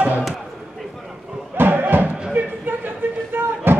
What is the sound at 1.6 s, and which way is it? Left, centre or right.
Music, right.